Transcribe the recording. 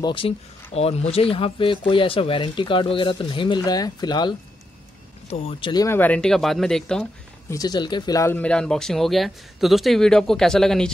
Unboxing. और मुझे यहाँ पे कोई ऐसा वारंटी कार्ड वगैरह तो नहीं मिल रहा है फ़िलहाल, तो चलिए मैं वारंटी का बाद में देखता हूँ नीचे चल के। फ़िलहाल मेरा अनबॉक्सिंग हो गया है। तो दोस्तों ये वीडियो आपको कैसा लगा नीचे।